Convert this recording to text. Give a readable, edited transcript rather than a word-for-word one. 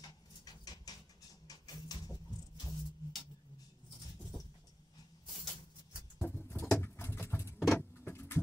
(no speech)